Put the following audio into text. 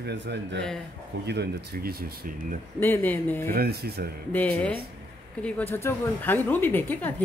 면서 이제 네. 고기도 이제 즐기실 수 있는 네네네. 그런 시설을 네. 지었습니다. 그리고 저쪽은 방이 룸이 몇 개가